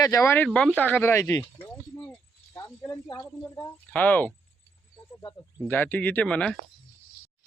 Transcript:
जवानीत बम ताकद राहायची. काम केलं की हातात का? हो, जाती गीते म्हणा.